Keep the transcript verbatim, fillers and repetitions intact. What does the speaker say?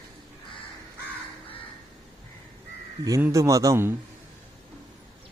இந்து மதம்.